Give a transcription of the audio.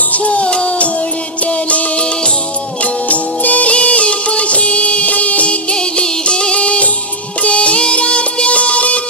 छोड़ चले। तेरी खुशी के लिए तेरा प्यार।